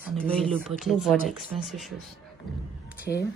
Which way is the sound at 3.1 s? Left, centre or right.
Centre.